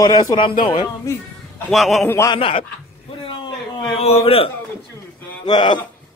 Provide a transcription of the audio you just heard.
That's what I'm doing. Why not? Put it on over there. Well,